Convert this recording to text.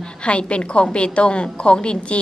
ໃຫ້ເປັນຄອງເບຕົງ, ຄອງດິນຈີ